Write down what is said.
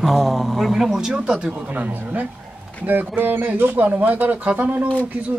これみんな持ち寄ったということなんですよね。でこれはね、よく前から刀の傷。